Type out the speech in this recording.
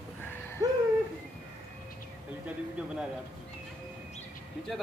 चलिए वीडियो बना रहे हैं आपकी। नीचे।